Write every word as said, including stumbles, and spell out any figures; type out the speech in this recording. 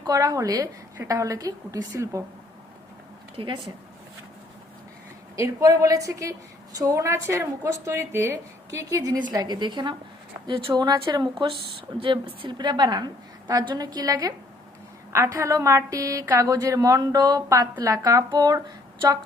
করা হলে সেটা হলে কি কুটির শিল্প। ঠিক আছে। এরপরে বলেছে কি ছৌ নাচের মুখোশ তৈরিতে কি কি জিনিস লাগে দেখে নাও। যে ছৌ নাচের মুখোশ যে শিল্পীরা বানান তার জন্য কি লাগে? আঠালো মাটি, কাগজের মণ্ড, পাতলা কাপড়, চক।